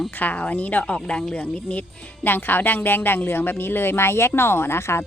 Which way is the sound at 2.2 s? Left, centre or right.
Left.